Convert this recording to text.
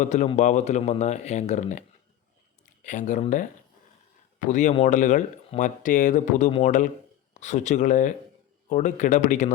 രൂപത്തിലും ഭാവത്തിലും വന്ന ആങ്കറിന്റെ പുതിയ മോഡലുകൾ മറ്റേത് പുതു മോഡൽ സ്വിച്ചുകളോട് കിടപിടിക്കുന്ന.